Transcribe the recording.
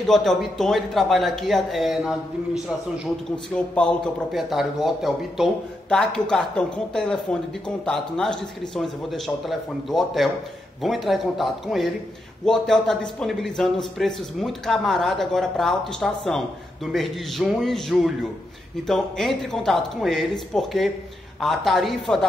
Do Hotel Biton, ele trabalha aqui na administração junto com o senhor Paulo, que é o proprietário do Hotel Biton. Tá aqui o cartão com o telefone de contato nas descrições, eu vou deixar o telefone do hotel. Vão entrar em contato com ele. O hotel está disponibilizando uns preços muito camarada agora para alta estação, do mês de junho e julho. Então, entre em contato com eles, porque a tarifa